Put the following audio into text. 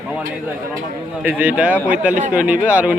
এই যে এটা 45 করে নিবে আর উনি।